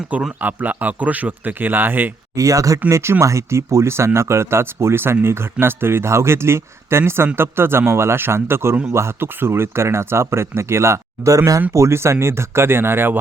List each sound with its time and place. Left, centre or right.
0.3 s speech: right
2.3 s speech: right
2.9 s a man's voice: right